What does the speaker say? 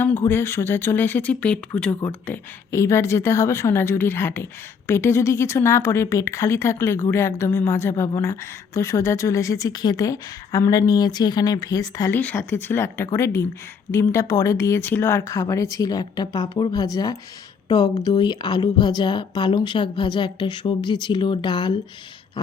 ঘুরে সোজা চলে এসেছি পেট পুজো করতে। এইবার যেতে হবে সোনাঝুরির হাটে। পেটে যদি কিছু না পড়ে, পেট খালি থাকলে ঘুরে একদমই মজা পাবো না। তো সোজা চলে এসেছি খেতে। আমরা নিয়েছি এখানে ভেজ থালি, সাথে ছিল একটা করে ডিম। ডিমটা পরে দিয়েছিল। আর খাবারে ছিল একটা পাঁপড় ভাজা, টক দই, আলু ভাজা, পালং শাক ভাজা, একটা সবজি ছিল, ডাল।